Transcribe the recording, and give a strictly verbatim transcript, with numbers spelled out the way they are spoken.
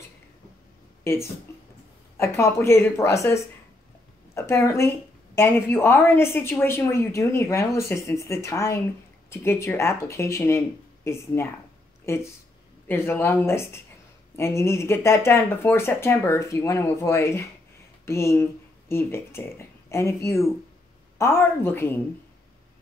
It's a complicated process, apparently. And if you are in a situation where you do need rental assistance, the time to get your application in is now. It's there's a long list, and you need to get that done before September if you want to avoid being evicted. And if you are looking